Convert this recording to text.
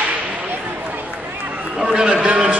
Now we're going to demonstrate.